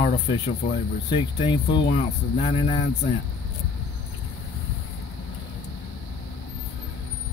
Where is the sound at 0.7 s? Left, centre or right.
Centre.